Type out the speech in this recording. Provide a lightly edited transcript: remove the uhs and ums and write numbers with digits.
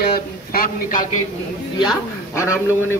Form निकाल के दिया और हम लोगों ने।